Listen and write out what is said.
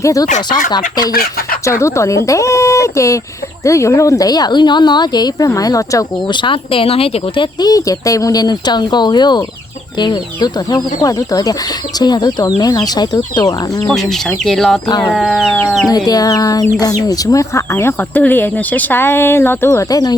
Kiag Tub Tuam sab kav tes ces tsaws Tub Tuam ntev ntev ces twb yuav luag ntev yam wb nyob no ces ib pliag mam li los tsaws kuv sab tes no thiab ces kuv thiaj tib cev tes mus ces nws tsaws nkaus thiab. Ces Tub Tuam thiaj quaj quaj, Tub Tuam tias ntshe yog Tub Tuam me los saib Tub Tuam no. Sawv ces los tiag. Nws tias nws tsis muaj ib qho av nyob qhov twg li, nws saib saib hlob Tub Tuam tej nws.